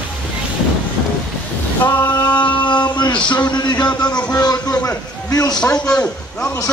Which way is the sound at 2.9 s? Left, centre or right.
Left.